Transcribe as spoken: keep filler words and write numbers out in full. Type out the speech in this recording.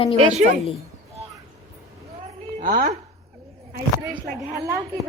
वर चालली. हा. आई, श्रेषला घ्यायला लाव की.